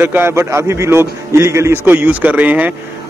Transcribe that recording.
रखा है, बट अभी भी लोग इलीगली इसको यूज़ कर रहे हैं।